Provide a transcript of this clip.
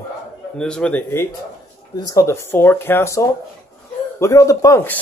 And this is where they ate. This is called the forecastle. Look at all the bunks.